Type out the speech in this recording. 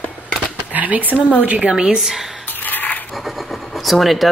Gotta make some emoji gummies. So when it does